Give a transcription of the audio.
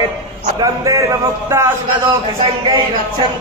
द्वन्द्वैर्विमुक्ता सुखदोःखसङ्गैः गच्छन्ति।